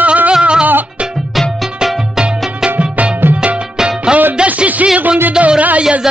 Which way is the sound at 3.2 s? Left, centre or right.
Right.